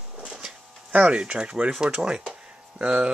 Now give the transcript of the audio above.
Howdy, Tractor Buddy 420.